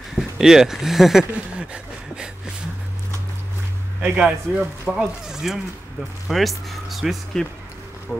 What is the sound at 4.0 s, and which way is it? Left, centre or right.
Speech, centre.